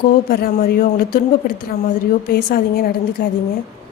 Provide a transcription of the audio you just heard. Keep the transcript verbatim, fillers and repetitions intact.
கோவப்படுற மாதிரியோ அவங்கள துன்பப்படுத்துகிற மாதிரியோ பேசாதீங்க, நடந்துக்காதீங்க.